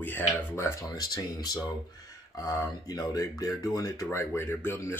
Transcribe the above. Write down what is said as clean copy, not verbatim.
We have left on this team. So, you know, they're doing it the right way. They're building this.